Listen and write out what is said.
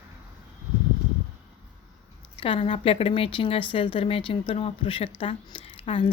कारण आपल्याकडे मॅचिंग असेल तर मॅचिंग पण वापरू शकता. आणि